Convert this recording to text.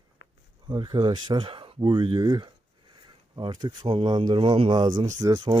Arkadaşlar, bu videoyu artık sonlandırmam lazım. Size son